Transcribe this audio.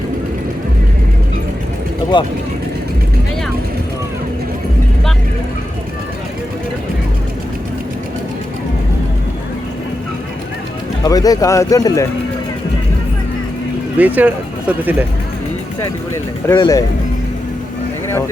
അപ്പോ അപ്പോൾ ഇത് കണ്ടില്ലേ, ബീച്ച് ശ്രദ്ധിച്ചില്ലേ? ബീച്ച് അടിപൊളിയല്ലേ? അടിപൊളിയല്ലേ? എങ്ങനെ?